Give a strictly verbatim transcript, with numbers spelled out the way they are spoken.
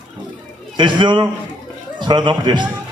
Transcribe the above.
చేసింది ఎవరు? స్వాతంత్రం చేసింది.